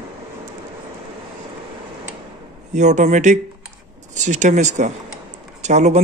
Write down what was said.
ये automatic system है इसका, चालू बंद।